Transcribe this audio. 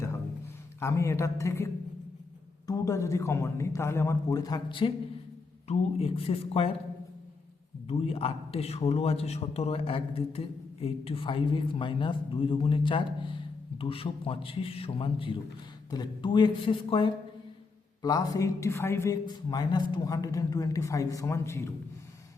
হবে। আমি এটার থেকে টুটা যদি কমন নিই, তাহলে আমার পড়ে থাকছে two x square, দুই আটটে 16 আছে, 17 এক দিতে, 85 এক্স মাইনাস দুই দুগুণে চার, 225 সমান জিরো। তাহলে two x square plus 85 x minus 225 সমান জিরো।